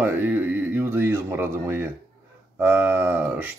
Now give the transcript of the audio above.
Иудаизма, роды мои. А.